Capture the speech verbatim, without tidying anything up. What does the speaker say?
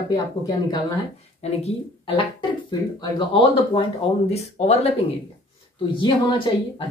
पे आपको क्या निकालना है, यानी कि electric field at all the point on this overlapping area, तो ये होना चाहिए।